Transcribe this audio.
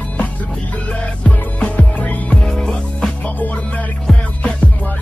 To be the last motherfucker breathe. Bust my automatic rounds, catch 'em while